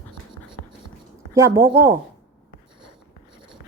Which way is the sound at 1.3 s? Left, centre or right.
Centre.